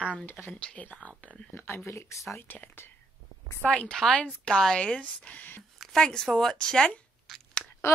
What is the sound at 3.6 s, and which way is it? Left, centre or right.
A woman's voice, centre.